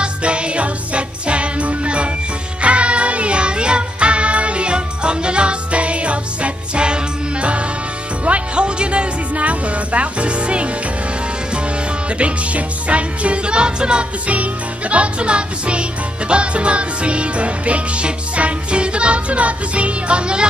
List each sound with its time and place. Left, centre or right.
0.0 s music: right
12.2 s music: right
14.2 s music: right